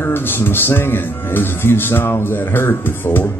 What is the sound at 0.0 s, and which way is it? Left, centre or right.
Speech, left.